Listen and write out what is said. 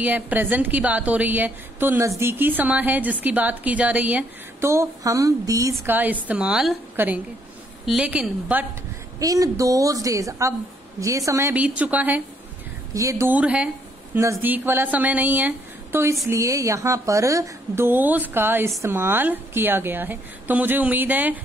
है, प्रेजेंट की बात हो रही है, तो नजदीकी समय है जिसकी बात की जा रही है, तो हम दीज का इस्तेमाल करेंगे। लेकिन but in those days, अब ये समय बीत चुका है, ये दूर है, नजदीक वाला समय नहीं है, तो इसलिए यहाँ पर दोज का इस्तेमाल किया गया है। तो मुझे उम्मीद है।